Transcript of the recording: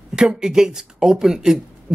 It gates open. It